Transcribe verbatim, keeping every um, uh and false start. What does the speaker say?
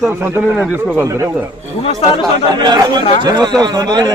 సొంత నిర్ణయం తీసుకోగలుగుతారా సార్? గుమస్తాలు సొంత నిర్ణయం. గుమస్తాలు సొంత నిర్ణయం.